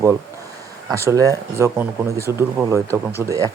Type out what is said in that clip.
আসলে যখন কোনো কিছু দুর্বল হয় তখন শুধু এক।